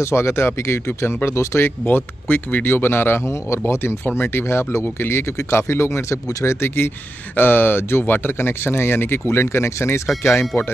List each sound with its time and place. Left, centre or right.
0.0 s speech: left